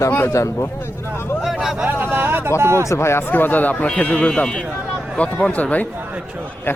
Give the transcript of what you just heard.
দামটা জানবো। কত বলছে ভাই আজকে বাজারে আপনার খেজুরের দাম? কত? 50 ভাই?